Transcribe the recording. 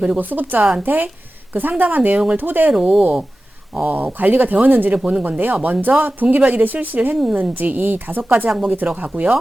그리고 수급자한테 그 상담한 내용을 토대로 관리가 되었는지를 보는 건데요. 먼저 분기별 1회 실시를 했는지 이 5가지 항목이 들어가고요.